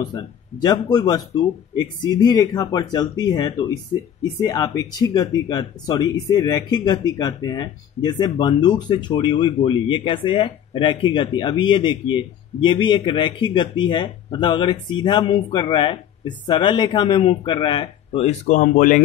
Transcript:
Motion. जब कोई वस्तु एक सीधी रेखा पर चलती है तो इसे आपेक्षिक गति इसे रैखिक गति कहते हैं। जैसे बंदूक से छोड़ी हुई गोली, ये कैसे है? रैखिक गति। अभी ये देखिए, ये भी एक रैखिक गति है, मतलब अगर एक सीधा मूव कर रहा है, इस सरल रेखा में मूव कर रहा है, तो इसको हम बोलेंगे।